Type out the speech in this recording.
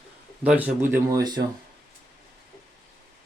Далі будемо ось.